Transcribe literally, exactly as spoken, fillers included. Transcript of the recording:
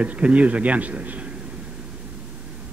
Can use against us.